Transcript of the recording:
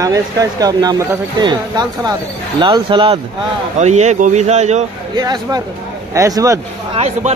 नाम है इसका आप नाम बता सकते हैं? लाल सलाद। लाल सलाद। हाँ। और ये गोभी सा है जो? ये ऐसबर्ग। ऐसबद। आइसबर्ग।